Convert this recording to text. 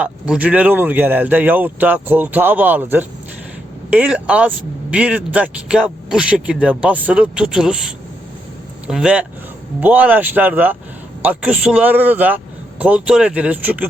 Bujileri olur genelde yahut da koltuğa bağlıdır. En az bir dakika bu şekilde basılı tuturuz ve bu araçlarda akü sularını da kontrol ediniz. Çünkü